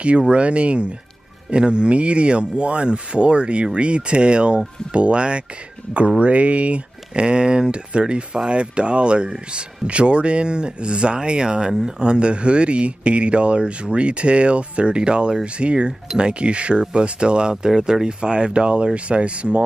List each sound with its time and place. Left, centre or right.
0.3 s speech: right
1.5 s speech: right
17.6 s speech: centre; by 19.6 s right